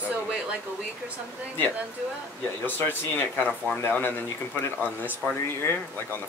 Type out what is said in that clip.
So wait like a week or something and then do it? Yeah, you'll start seeing it kind of form down, and then you can put it on this part of your ear, like on the